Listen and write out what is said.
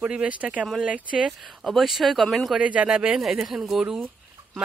পরিবেশটা কেমন লাগছে অবশ্যই কমেন্ট করে জানাবেন। এই দেখেন গরু।